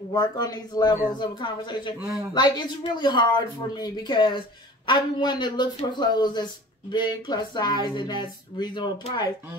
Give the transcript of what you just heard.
Work on these levels of a conversation. Like, it's really hard for me because I be wanting to look for clothes that's big plus size and that's reasonable price.